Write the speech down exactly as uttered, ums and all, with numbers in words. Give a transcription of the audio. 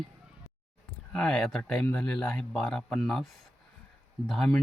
हाय, आता टाईम झालेला आहे बारा पन्नास, दहा मिनिट.